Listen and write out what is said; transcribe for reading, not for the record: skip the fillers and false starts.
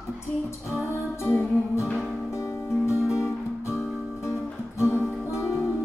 ที่เธอถูก ขอบคุณ